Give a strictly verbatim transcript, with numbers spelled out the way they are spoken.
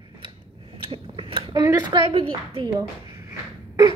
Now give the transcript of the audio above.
I'm describing it to you.